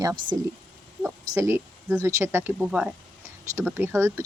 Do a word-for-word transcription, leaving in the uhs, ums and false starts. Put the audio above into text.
В селі. Ну, в селі зазвичай так і буває. Чи то ми приїхали.